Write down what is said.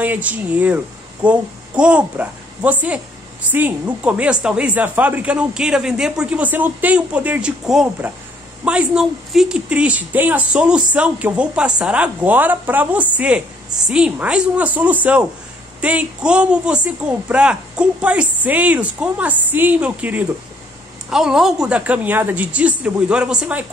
Dinheiro com compra. Você, sim, no começo talvez a fábrica não queira vender porque você não tem o poder de compra. Mas não fique triste, tem a solução que eu vou passar agora para você. Sim, mais uma solução. Tem como você comprar com parceiros. Como assim, meu querido? Ao longo da caminhada de distribuidora, você vai